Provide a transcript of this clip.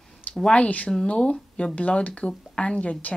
Why you should know your blood group and your